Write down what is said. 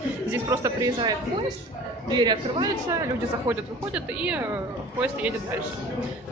Здесь просто приезжает поезд, двери открываются, люди заходят, выходят, и поезд едет дальше.